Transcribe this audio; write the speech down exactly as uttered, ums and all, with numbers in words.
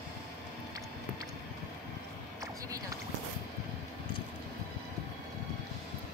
日々の。